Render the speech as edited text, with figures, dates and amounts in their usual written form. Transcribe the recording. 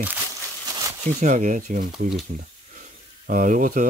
싱싱하게 지금 보이고 있습니다. 요것은.